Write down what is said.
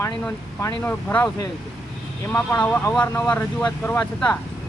પાણીનો ભરાવ થયેલ છે. એમાં પણ અવારનવાર રજૂઆત કરવા છતાં.